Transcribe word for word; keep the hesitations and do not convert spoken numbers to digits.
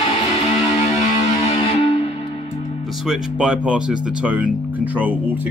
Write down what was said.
The switch bypasses the tone control altogether.